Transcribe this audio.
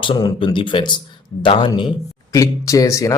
ఉంటుంది ఫ్రెండ్స్. దాన్ని క్లిక్ చేసిన.